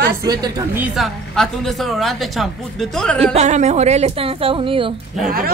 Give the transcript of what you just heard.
Suéter, camisa, hasta un desodorante, champú, de todo le regalé. Y para mejor él está en Estados Unidos. Claro.